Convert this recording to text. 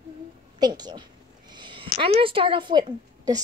Thank you. I'm going to start off with the